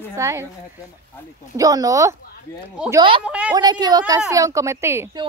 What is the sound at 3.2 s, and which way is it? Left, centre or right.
Speech, centre.